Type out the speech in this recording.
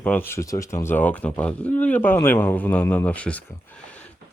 Patrzy, coś tam za okno patrzy. Wyjebane ma na wszystko.